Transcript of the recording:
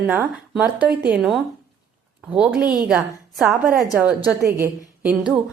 ಮರ್ತೋಯ್ತೇನೋ? ಹೋಗ್ಲಿ ಈಗ ಸಾಬರ ಜೊತೆಗೆ ಎಂದು.